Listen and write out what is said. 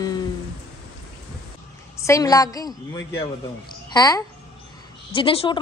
सही में लाग गई। मैं क्या बताऊं? हैं? जिस दिन सूट।